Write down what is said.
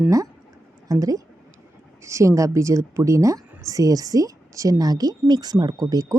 ಅಂದರೆ ಶೇಂಗಾ ಬೀಜದ ಪುಡಿನ ಸೇರಿಸಿ ಚೆನ್ನಾಗಿ ಮಿಕ್ಸ್ ಮಾಡ್ಕೋಬೇಕು.